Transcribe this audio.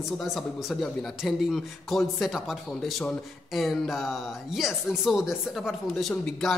So that's a Bible study I've been attending called Set Apart Foundation. And yes, and so the Set Apart Foundation began.